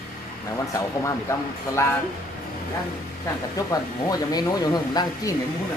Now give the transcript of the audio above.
นะ วันเสาร์เข้ามามีกำสลา ล้างช่างกระจกกัน โอ้โห จะเมนูอย่างเฮิงล้างจี้เนี่ยมูนน่ะ